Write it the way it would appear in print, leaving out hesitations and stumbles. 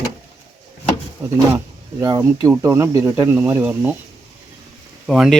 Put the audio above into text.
பார்த்தீங்கன்னா இதை அமுக்கி விட்டோன்னே இப்படி ரிட்டர்ன் இந்த மாதிரி வரணும். இப்போ வண்டி.